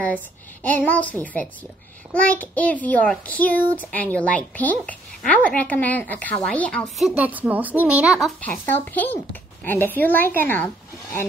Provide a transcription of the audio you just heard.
It mostly fits you. Like if you're cute and you like pink, I would recommend a kawaii outfit that's mostly made out of pastel pink. And if you like an